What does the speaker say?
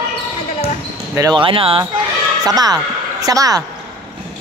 Dalawa. Dalawa ka na ah. Isa pa. Isa pa.